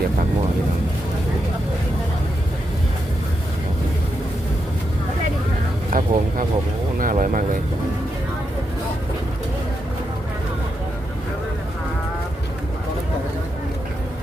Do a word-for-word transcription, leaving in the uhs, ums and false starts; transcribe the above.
ตี๋ยวปากหม้อพี่น้อง ครับผมครับผมโอ้น่าอร่อยมากเลย